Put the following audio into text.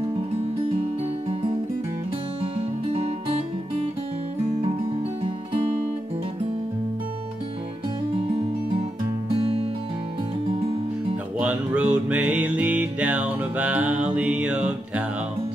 Now one road may lead down a valley of doubt.